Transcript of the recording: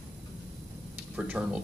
Fraternal.